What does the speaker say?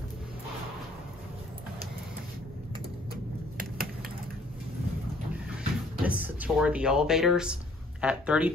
This is a tour of the elevators at 30.